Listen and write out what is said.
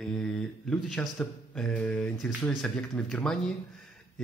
Люди часто интересовались объектами в Германии.